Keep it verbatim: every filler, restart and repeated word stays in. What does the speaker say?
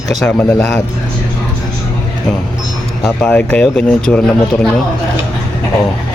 Kasama na lahat. Oh. Papayag kayo, ganyan yung tsura ng motor nyo. Oh.